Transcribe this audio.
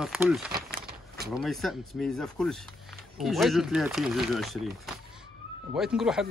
في كلشي، رميساء متميزة في كلشي. كاين 32 22. بغيت نقول واحد.